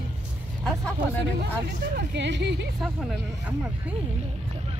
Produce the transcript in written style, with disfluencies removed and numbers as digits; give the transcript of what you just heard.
আর সাফানের আমার।